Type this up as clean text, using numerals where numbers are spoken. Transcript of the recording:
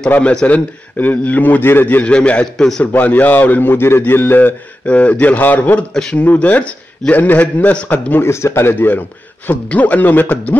طرا مثلا المديرة ديال جامعه بنسلفانيا ولا المديرة ديال هارفارد، اشنو دارت؟ لأن هاد الناس قدموا الاستقالة ديالهم، فضلوا انهم يقدموا.